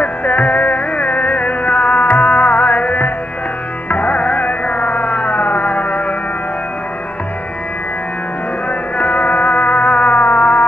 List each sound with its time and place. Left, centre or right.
0.0 s music: left
8.6 s music: left